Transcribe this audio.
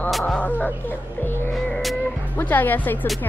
Oh, look at there. What y'all gotta say to the camera?